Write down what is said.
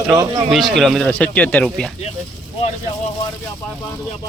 મિત્રો, 20 કિલો મિત્રો, 77 રૂપિયા. 100 રૂપિયા, 100 રૂપિયા, 5 5 રૂપિયા.